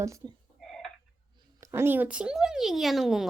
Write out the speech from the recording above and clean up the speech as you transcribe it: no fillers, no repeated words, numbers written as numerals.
아니, 이거 친구랑 얘기하는 건가?